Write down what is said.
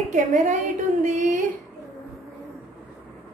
Camera ఇటు ఉంది.